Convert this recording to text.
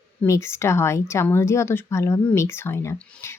মিক্সটা হয়, চামচ দিয়ে অত ভালোভাবে মিক্স হয় না।